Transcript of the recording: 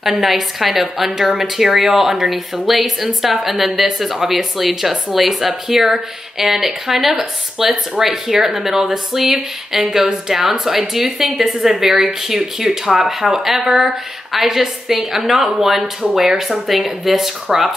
A nice kind of under material underneath the lace and stuff. And then this is obviously just lace up here, and it kind of splits right here in the middle of the sleeve and goes down. So I do think this is a very cute, cute top. However, I just think I'm not one to wear something this cropped.